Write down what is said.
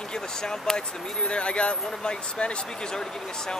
Give a sound bite to the media there. I got one of my Spanish speakers already giving a sound.